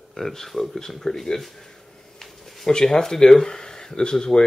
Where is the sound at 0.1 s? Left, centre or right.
Centre.